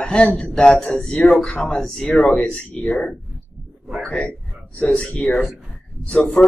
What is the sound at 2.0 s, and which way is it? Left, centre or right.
Speech, left.